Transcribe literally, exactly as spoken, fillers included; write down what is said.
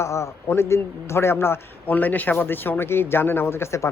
অনেকদিন ধরে আমরা অনলাইনে সেবা দিচ্ছি, অনেকেই জানেন আমাদের কাছে।